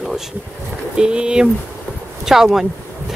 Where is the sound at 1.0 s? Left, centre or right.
Centre.